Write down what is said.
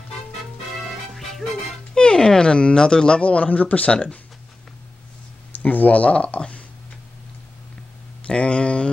And another level 100%. Voila. And